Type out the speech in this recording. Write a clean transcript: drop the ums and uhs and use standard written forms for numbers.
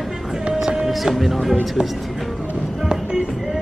Alright, so let me zoom in all the way to his teeth.